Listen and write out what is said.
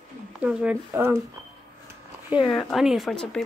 That was weird. Here, I need to find some paper.